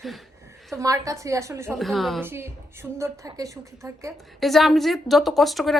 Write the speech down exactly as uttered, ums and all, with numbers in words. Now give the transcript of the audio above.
তো মার কাছে আসলে সন্তানরা বেশি সুন্দর থাকে, সুখী থাকে। এই যে আমি যে যত কষ্ট করে।